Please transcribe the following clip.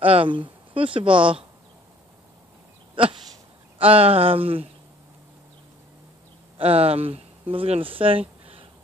First of all, what was I gonna say?